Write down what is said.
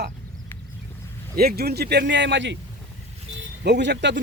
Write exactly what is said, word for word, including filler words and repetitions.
एक जूनची पेरणी आहे माझी, बघू शकता तुम्ही.